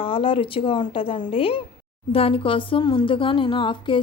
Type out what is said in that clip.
చాలా రుచిగా ఉంటుందండి. దానికోసం ముందుగా నేను హాఫ్ కేజీ.